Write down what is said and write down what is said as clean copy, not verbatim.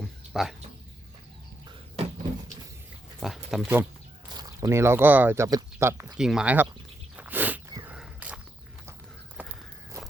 ไป ไปท่านผู้ชม วันนี้เราก็จะไปตัดกิ่งไม้ครับ